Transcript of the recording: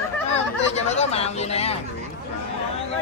Đi cho nó có màu gì nè.